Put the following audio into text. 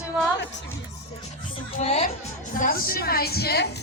Super. Zatrzymajcie.